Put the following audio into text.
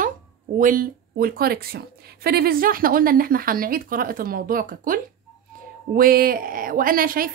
وال correction. في ال révision إحنا قلنا ان إحنا هنعيد قراءة الموضوع ككل، وأنا شايفه.